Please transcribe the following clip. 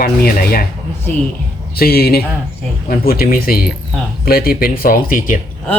วันมีอะไรยาย สี่ สี่นี่ สี่ วันพุธจะมีสี่ เลยตีเป็น247 เอ